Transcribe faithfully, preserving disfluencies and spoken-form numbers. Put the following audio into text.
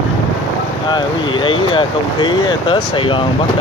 À, quý vị thấy không khí Tết Sài Gòn bắt